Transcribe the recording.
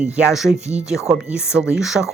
Яже видехом и слышахом.